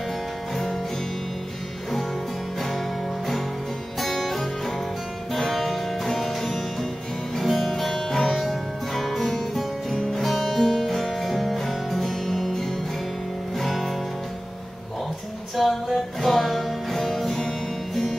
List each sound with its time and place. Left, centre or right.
4.0 s music: centre
9.8 s music: centre
10.2 s music: centre
10.6 s music: centre
15.5 s music: centre